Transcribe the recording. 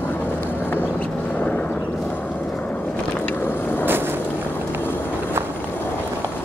(no speech)